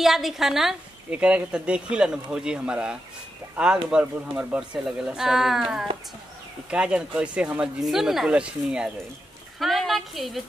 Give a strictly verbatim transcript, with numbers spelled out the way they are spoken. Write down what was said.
खिया दी खाना। एकरा के त देखी ला न भौजी हमारा त आग बरबुल हमर बरसे लगेला शरीर में। अच्छा। ई का जान कैसे हमर जिंदगी में सुन ना। कुलक्षणी आ गई। खाना खिएबे।